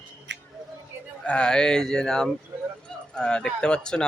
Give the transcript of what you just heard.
এই যে নাম দেখতে পাচ্ছ না।